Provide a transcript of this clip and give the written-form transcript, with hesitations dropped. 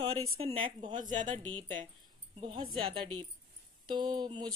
और इसका नेक बहुत ज़्यादा डीप है, बहुत ज़्यादा डीप। तो मुझे।